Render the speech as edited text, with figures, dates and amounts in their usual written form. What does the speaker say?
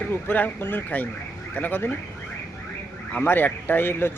উপরে আমি কোনদিন খাইনি। কেন কদিন আমার একটাই হলো।